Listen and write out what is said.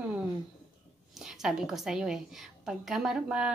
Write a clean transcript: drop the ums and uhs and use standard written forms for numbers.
Sabi ko sa iyo eh, pagka